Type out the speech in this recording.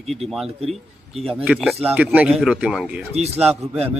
की डिमांड करी कि हमें 30 लाख कितने की फिरौती मांगी है? 30 लाख रुपए हमें।